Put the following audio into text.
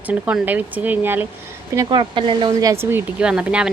കൊണ്ടുപോയി വെച്ച് കഴിഞ്ഞാൽ പിന്നെ കുഴപ്പമില്ലല്ലോ എന്ന് വിചാരിച്ച് വീട്ടിലേക്ക് വന്ന. പിന്നെ അവൻ.